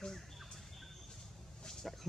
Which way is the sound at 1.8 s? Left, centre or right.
Centre.